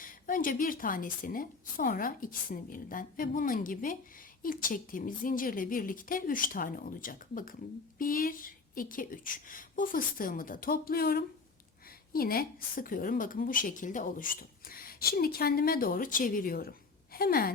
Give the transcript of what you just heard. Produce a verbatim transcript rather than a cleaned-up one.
Önce bir tanesini, sonra ikisini birden ve bunun gibi ilk çektiğimiz zincirle birlikte üç tane olacak. Bakın bir, iki, üç. Bu fıstığımı da topluyorum. Yine sıkıyorum. Bakın bu şekilde oluştu. Şimdi kendime doğru çeviriyorum. Hemen.